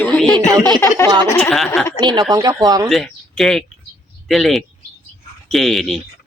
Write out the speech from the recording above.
บ่มี เน้นเอาเลขเจ้าของ จ้า เน้นเอาของเจ้าของ เจ๊ แต่เลขเจ๊นี่